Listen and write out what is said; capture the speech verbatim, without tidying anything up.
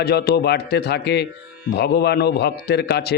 যত বাড়তে থাকে, ভগবানও ভক্তের কাছে।